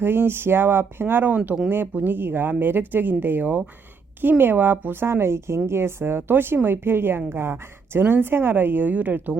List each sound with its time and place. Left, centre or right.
0.0 s a woman's voice: right